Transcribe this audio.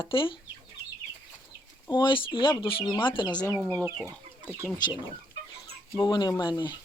Ось, і я буду собі мати на зиму молоко таким чином. Бо вони в мене.